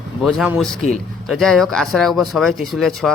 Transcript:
বোঝা মুশকিল। তো যাই হোক, আশা রাখবো সবাই ত্রিশূলের ছোঁয়া।